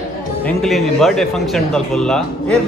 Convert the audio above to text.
ಎಂಕ್ಲಿನಿ birthday function ತಲ್ಪುಲ್ಲ.